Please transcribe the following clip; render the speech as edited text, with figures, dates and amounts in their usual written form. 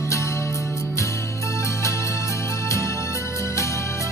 (no speech)